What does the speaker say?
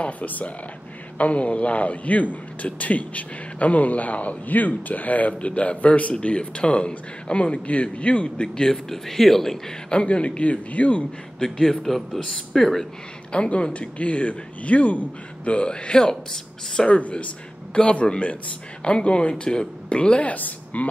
Prophesy. I'm going to allow you to teach. I'm going to allow you to have the diversity of tongues. I'm going to give you the gift of healing. I'm going to give you the gift of the Spirit. I'm going to give you the helps, service, governments. I'm going to bless